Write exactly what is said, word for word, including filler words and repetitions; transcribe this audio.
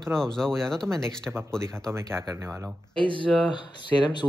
थोड़ा ऑब्जर्व हो जाता तो मैं नेक्स्ट स्टेप आपको दिखाता हूँ मैं क्या करने वाला हूँ। इस सीरम।